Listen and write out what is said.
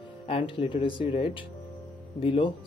and literacy rate below